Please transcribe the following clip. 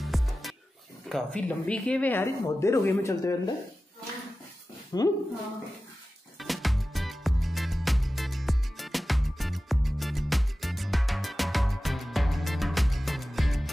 काफ़ी लंबी केव है यार, बहुत देर हो गई हमें चलते हुए अंदर।